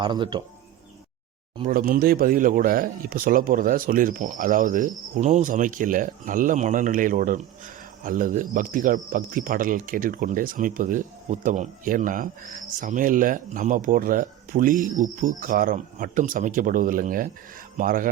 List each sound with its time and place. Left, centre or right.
0.0 s speech: centre
1.5 s speech: right